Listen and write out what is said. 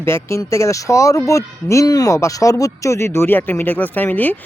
Bag কিনতে গেলে সর্বনিম্ন বা সর্বোচ্চ যদি ধরি একটা middle class family.